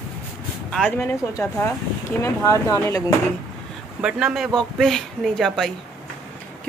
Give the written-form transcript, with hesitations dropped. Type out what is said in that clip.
आज मैंने सोचा था कि मैं बाहर जाने लगूंगी, बट ना मैं वॉक पे नहीं जा पाई।